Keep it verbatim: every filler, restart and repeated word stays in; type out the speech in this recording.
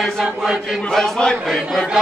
Of working, where's my paper?